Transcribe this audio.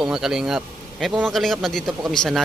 Mga kalingap. Ngayon po mga kalingap, nandito po kami sa